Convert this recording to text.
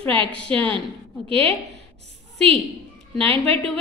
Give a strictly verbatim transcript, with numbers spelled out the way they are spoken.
Fraction. Okay, C nine by twelve.